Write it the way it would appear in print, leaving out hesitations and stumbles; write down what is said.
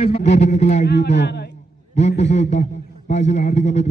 गरिदिनुको लागि म भुवन प्रसाद बाजेलाई हार्दिक अनुरोध।